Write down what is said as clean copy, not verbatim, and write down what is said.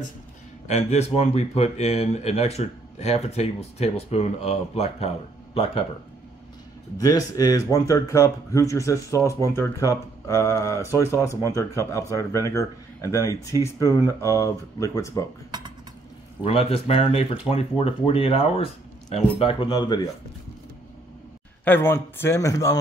And this one we put in an extra half a tablespoon of black pepper. This is 1/3 cup Hoosier Sister sauce, 1/3 cup soy sauce, and 1/3 cup apple cider vinegar, and then a teaspoon of liquid smoke. We're gonna let this marinate for 24 to 48 hours, and we'll be back with another video. Hey everyone, Tim and I'm